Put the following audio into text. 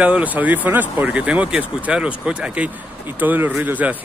Los audífonos porque tengo que escuchar los coches aquí y todos los ruidos de la ciudad.